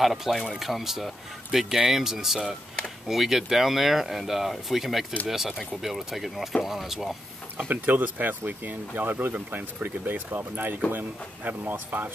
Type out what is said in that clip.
How to play when it comes to big games, and so when we get down there, and if we can make it through this, I think we'll be able to take it to North Carolina as well. Up until this past weekend, y'all have really been playing some pretty good baseball, but now you go in having lost 5